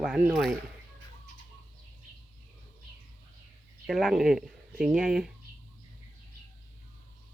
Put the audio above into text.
หวานหน่อย กำลังสิใหญ่